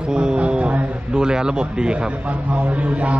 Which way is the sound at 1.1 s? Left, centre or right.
Centre.